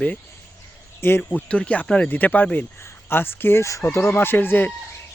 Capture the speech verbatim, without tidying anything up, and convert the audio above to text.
এর উত্তর কি আপনারা দিতে পারবেন? আজকে সতেরো মাসের যে।